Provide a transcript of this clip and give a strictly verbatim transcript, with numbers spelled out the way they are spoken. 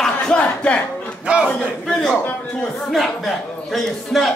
I clap that. Go. Turn your fitted to a snapback. Turn your snap.